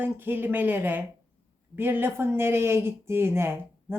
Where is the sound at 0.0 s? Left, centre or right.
Right.